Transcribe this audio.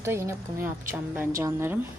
Da yine bunu yapacağım ben canlarım.